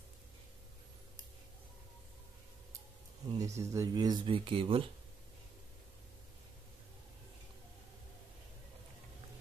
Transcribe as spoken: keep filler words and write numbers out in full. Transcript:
And this is the U S B cable.